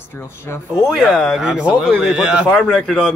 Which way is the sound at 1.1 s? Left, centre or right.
Centre.